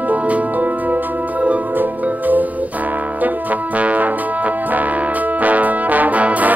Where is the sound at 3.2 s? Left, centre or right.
Right.